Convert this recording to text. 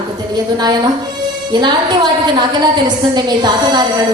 నాకు తెలియదు నాయన, ఇలాంటి వాటికి నాకెలా తెలుస్తుంది? మీ తాతగారిని.